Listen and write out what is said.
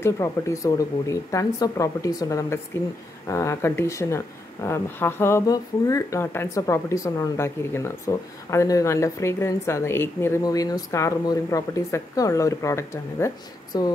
പ്രോപ്പർട്ടീസോട് കൂടി tons of properties ഉണ്ട് നമ്മുടെ skin condition. Herb full tons of properties കൊണ്ടാണ് ഉണ്ടാക്കിയിരിക്കുന്നത്. സോ അതിനൊരു നല്ല ഫ്രേഗ്രൻസ്, അത് ഏക്നി റിമൂവ് ചെയ്യുന്നു, scar removing properties ഒക്കെ ഉള്ള ഒരു പ്രോഡക്റ്റാണിത്. സോ.